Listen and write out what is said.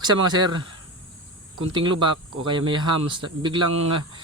Siya mga sir, kunting lubak o kaya may hams, biglang.